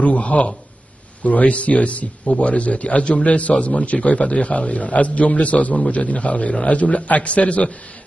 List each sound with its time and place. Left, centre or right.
0.0 s a man's voice: left